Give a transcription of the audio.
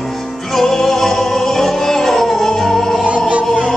Glory.